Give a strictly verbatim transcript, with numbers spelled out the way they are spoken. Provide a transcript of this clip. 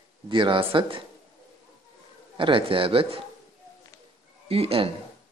دراسة رتابة U N.